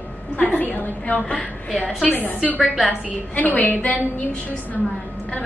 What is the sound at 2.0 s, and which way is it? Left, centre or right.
A woman's voice, left.